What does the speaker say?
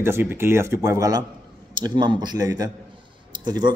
Αυτή η ποικιλία αυτή που έβγαλα. Δεν θυμάμαι πώς λέγεται. Θα τη βρω.